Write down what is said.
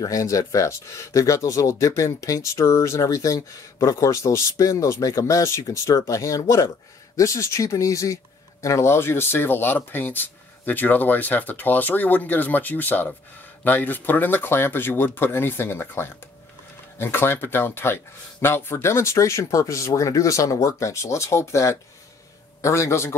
Your hands that fast. They've got those little dip-in paint stirrers and everything, but of course those spin, those make a mess. You can stir it by hand, whatever. This is cheap and easy, and it allows you to save a lot of paints that you'd otherwise have to toss or you wouldn't get as much use out of. Now you just put it in the clamp as you would put anything in the clamp and clamp it down tight. Now for demonstration purposes, we're going to do this on the workbench, so let's hope that everything doesn't go